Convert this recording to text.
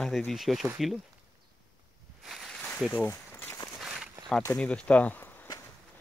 Más de 18 kilos, pero ha tenido esta.